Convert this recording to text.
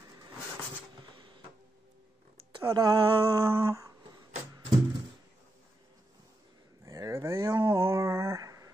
Ta-da! There they are.